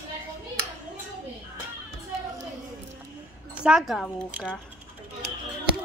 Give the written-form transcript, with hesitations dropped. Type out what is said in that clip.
Saca boca.